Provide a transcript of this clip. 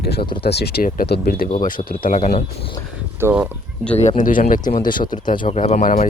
শত্রুতা সৃষ্টির একটা তদবির দেবো বা শত্রুতা লাগানোর। তো যদি আপনি দুজন ব্যক্তির মধ্যে শত্রুতা, ঝগড়া বা মারামারি।